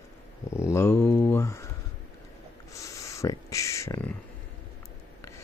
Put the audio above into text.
Low friction.